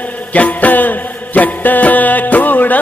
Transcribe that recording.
ಕೆಟ್ಟ ಕೆಟ್ಟ ಕೂಡ.